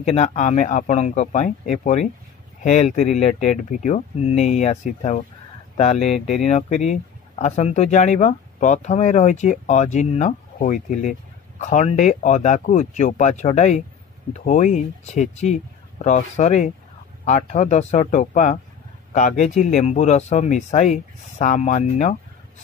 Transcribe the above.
କାହିଁକିନା ଆମେ ଆପଣଙ୍କ ପାଇଁ ଏପରି health related video ନେଇ ଆସିଥାଉ। ତାହେଲେ ଡେରି ନକରି ଆସନ୍ତୁ ଜାଣିବା। ପ୍ରଥମେ ରହିଛି ଅଜୀର୍ଣ୍ଣ ହୋଇଥିଲେ ଖଣ୍ଡେ ଅଦାକୁ ଚୋପା ଛଡ଼ାଇ ଧୋଇ ଛେଚି ରସରେ 8-10 ଟୋପା କାଗେଜି ଲେମ୍ବୁ ରସ ମିଶାଇ ସାମାନ୍ୟ।